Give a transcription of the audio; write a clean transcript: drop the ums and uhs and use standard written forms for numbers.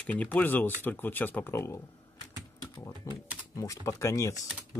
Не пользовался, только вот сейчас попробовал. Вот, ну, может, под конец.